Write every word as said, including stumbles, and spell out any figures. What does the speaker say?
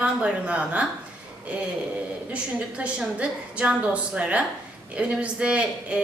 Barınağı'na e, düşündük, taşındık can dostlara. Önümüzde e,